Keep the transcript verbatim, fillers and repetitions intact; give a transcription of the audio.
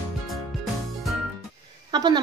അപ്പം.